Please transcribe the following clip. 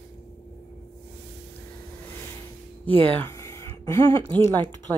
Yeah, he liked to play.